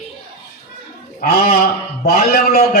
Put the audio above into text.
ఆ బాల్యంలో.